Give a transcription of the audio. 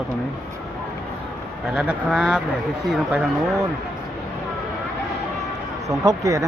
ตรงนี้ ไปแล้วนะครับเนี่ยพิชชี่ต้องไปทางนู้น ส่งเข้า gate นะ